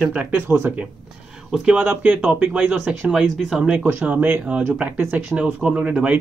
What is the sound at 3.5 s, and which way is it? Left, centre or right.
Speech, centre.